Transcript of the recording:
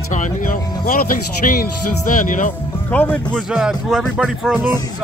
Time, you know, a lot of things changed since then, you know. COVID was threw everybody for a loop.